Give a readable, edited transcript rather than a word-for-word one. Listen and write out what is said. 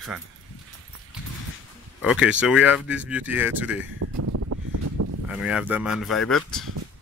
Okay, so we have this beauty here today. And we have the man Vibert.